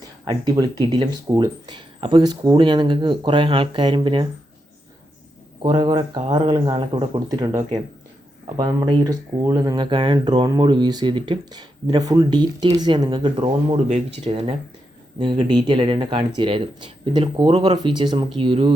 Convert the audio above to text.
അടിപൊളി കിടിലം സ്കൂള്. അപ്പോൾ ഈ സ്കൂള് ഞാൻ നിങ്ങൾക്ക് കുറേ ആൾക്കാരും പിന്നെ കുറേ കുറേ കാറുകളും കാര്യങ്ങളൊക്കെ ഇവിടെ കൊടുത്തിട്ടുണ്ട്. ഓക്കെ, അപ്പോൾ നമ്മുടെ ഈ ഒരു സ്കൂള് നിങ്ങൾക്ക് drone mode use ചെയ്തിട്ട് ഇതിന്റെ ഫുൾ ഡീറ്റെയിൽസ് ഞാൻ നിങ്ങൾക്ക് ഡ്രോൺ മോഡ് ഉപയോഗിച്ചിട്ട് തന്നെ നിങ്ങൾക്ക് ഡീറ്റെയിൽ ആയിട്ട് തന്നെ കാണിച്ചു തരാം. ഇതിൽ കുറേ കുറേ ഫീച്ചേഴ്സ് നമുക്ക് ഈ ഒരു